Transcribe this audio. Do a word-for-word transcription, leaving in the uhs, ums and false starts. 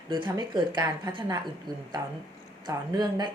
หรือทำให้เกิดการพัฒนาอื่นๆต่อต่อเนื่องได้